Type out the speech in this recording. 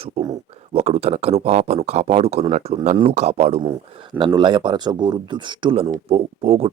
చూపుము. ఒకడు తన కనుపాపను కాపాడుకొనున్నట్లు నన్ను కాపాడుము. నన్ను లయపరచగోరు దుష్టులను.